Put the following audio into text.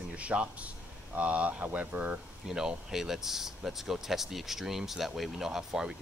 In your shops. However, you know, hey, let's go test the extreme so that way we know how far we can.